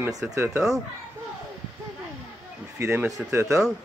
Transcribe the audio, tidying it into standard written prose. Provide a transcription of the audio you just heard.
Mr. Turtle? You feeding Mr. Turtle?